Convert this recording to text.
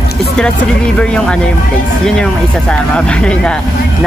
Stress reliever yung ano yung place. Yun yung isa sa mga bagay na.